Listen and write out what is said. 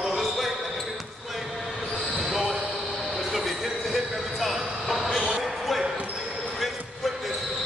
Go this way, I can hit this way. Go in. It's gonna be hip to hip every time. Quick, quickness.